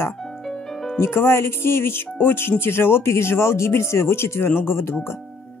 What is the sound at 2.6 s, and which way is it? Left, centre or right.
Speech, left.